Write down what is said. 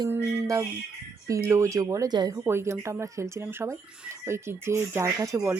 The pillow যে বলে, যাই হোক, ওই গেমটা আমরা খেলছিলাম সবাই। ওই কি যে যার কাছে বল।